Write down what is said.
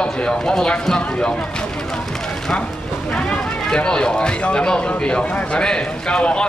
者哦，我无共算较贵哦。啊？点好用啊，点好准备哦，来咩？加我。